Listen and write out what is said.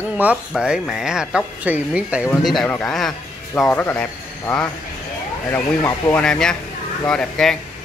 Mớp bể mẹ ha, tróc xi miếng tẹo tí tẹo nào cả ha. Lo rất là đẹp. Đó. Đây là nguyên mộc luôn anh em nhé. Lo đẹp keng.